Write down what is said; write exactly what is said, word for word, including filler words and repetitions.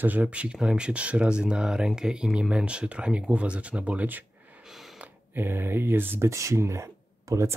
Szczerze, psiknąłem się trzy razy na rękę i mnie męczy. Trochę mnie głowa zaczyna boleć. Jest zbyt silny. Polecam.